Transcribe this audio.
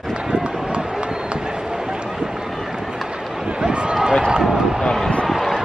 Right to Tom. Tom.